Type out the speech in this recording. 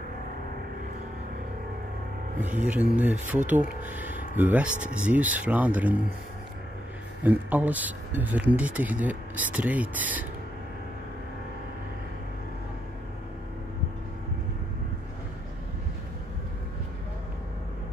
Hier een foto West-Zeeuws-Vlaanderen. Een alles vernietigde strijd.